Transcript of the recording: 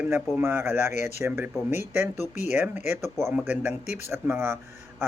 Na po mga kalaki at syempre po May 10 2 p.m. Ito po ang magandang tips at mga